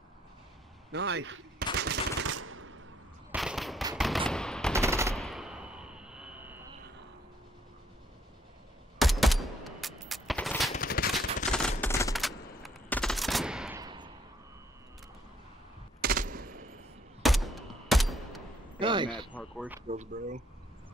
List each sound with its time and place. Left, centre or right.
0.9 s machine gun: right
3.3 s fireworks: centre
3.8 s machine gun: centre
4.7 s machine gun: centre
5.1 s fireworks: centre
8.9 s a sound: centre
10.7 s machine gun: left
11.8 s fusillade: centre
16.0 s machine gun: right
17.2 s fusillade: centre
18.8 s a sound: centre
19.3 s a sound: centre
19.9 s speech: right